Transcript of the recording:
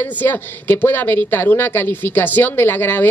Que pueda meritar una calificación de la gravedad.